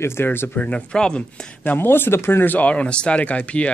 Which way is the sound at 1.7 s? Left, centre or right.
Left.